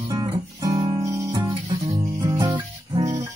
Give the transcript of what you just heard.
(no speech)